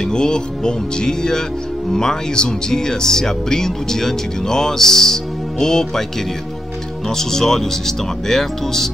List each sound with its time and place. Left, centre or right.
0.0 s music: centre
1.9 s speech: centre
7.1 s speech: centre